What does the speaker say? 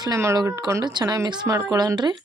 Flame ಒಳಗೆ ಇಟ್ಕೊಂಡು ಚೆನ್ನಾಗಿ ಮಿಕ್ಸ್ ಮಾಡ್ಕೊಳ್ಳೋಣ್ರಿ.